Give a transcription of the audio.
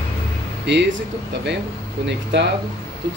Êxito, tá vendo? Conectado, tudo.